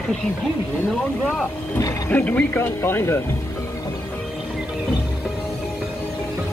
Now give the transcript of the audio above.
Because she's usually in the long grass. And we can't find her.